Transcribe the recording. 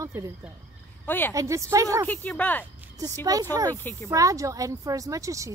Confident though. Oh yeah. And despite her kick your butt. Despite her fragile, and for as much as she's